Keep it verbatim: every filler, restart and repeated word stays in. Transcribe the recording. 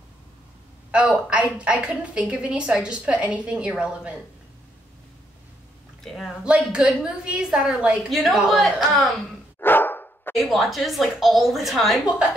Oh, I, I couldn't think of any, so I just put anything irrelevant. Yeah. Like good movies that are like You know what, um, he watches like all the time? What?